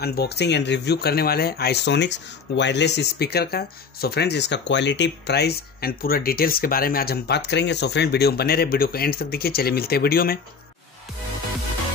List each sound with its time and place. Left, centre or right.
0.0 s speech: left